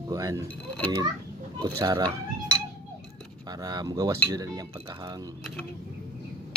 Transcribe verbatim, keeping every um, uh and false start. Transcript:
Kuan kini kutsara para mugawas jud ang iyang pagkahang.